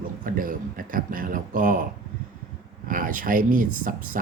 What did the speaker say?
หลวงพ่อเดิมนะครับนะแล้วก็ ใช้มีดสับ